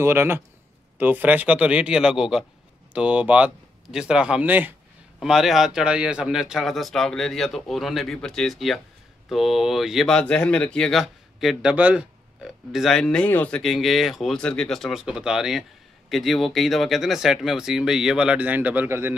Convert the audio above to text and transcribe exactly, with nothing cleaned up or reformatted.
हो रहा ना, तो फ्रेश का तो रेट ही अलग होगा। तो बात जिस तरह हमने हमारे हाथ चढ़ाई है, हमने अच्छा खासा स्टॉक ले लिया तो उन्होंने भी परचेज़ किया। तो ये बात जहन में रखिएगा कि डबल डिज़ाइन नहीं हो सकेंगे। होलसेल के कस्टमर्स को बता रहे हैं कि जी वो कई दफ़ा कहते हैं ना सेट में वसीम भाई ये वाला डिज़ाइन डबल कर दें।